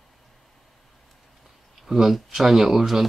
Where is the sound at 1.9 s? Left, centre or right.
Centre.